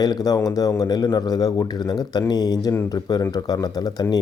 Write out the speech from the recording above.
வயலுக்கு தான் அவங்க வந்து அவங்க நெல் நடுறதுக்காக ஓட்டியிருந்தாங்க. தண்ணி இன்ஜின் ரிப்பேர்ன்ற காரணத்தால் தண்ணி.